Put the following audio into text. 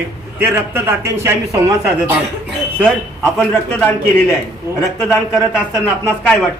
ते रक्तदात्यांशी आम्ही संवाद साधत आहोत. सर, आपण रक्तदान केलेले आहे. रक्तदान करत असताना आपणास काय वाटतं?